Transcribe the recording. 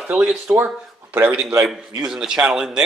Affiliate store. I'll put everything that I use in the channel in there.